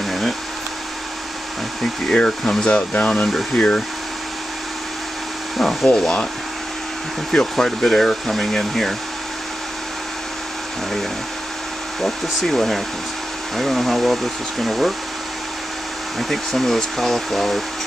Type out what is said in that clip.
In it. I think the air comes out down under here. Not a whole lot. I can feel quite a bit of air coming in here. We'll have to see what happens. I don't know how well this is going to work. I think some of those cauliflower